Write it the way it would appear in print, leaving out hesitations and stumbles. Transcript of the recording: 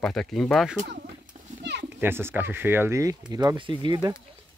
Parte aqui embaixo, que tem essas caixas cheias ali, e logo em seguida.